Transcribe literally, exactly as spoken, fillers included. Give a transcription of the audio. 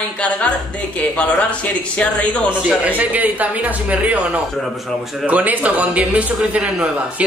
Encargar de que valorar si Eric se ha reído o no se ha reído. sí, Es el que dictamina si me río o no. Soy una persona muy seria. Con esto, con diez mil suscripciones nuevas.